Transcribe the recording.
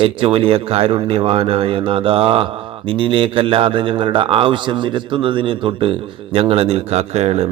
ഏറ്റവും വലിയ കാരുണ്യവാനായ നാഥാ, നിന്നിലേക്കല്ലാതെ ഞങ്ങളുടെ ആവശ്യം നിരത്തുന്നതിനെ തൊട്ട് ഞങ്ങളെ നീ കാക്കണമേ.